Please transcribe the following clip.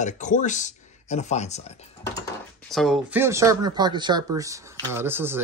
A coarse and a fine side. So field sharpener, pocket sharpers. This is